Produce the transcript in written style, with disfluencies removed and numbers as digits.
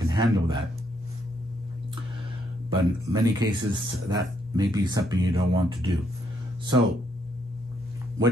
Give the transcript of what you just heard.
Can handle that. But in many cases, that may be something you don't want to do. So what